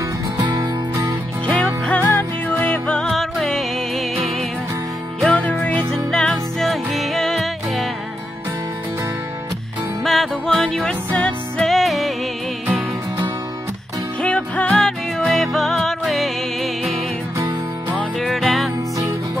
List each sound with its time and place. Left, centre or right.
0.5 s music: right
1.4 s music: centre
3.0 s music: centre
5.3 s music: centre
6.0 s music: centre
10.0 s music: centre
11.6 s music: centre
14.2 s music: centre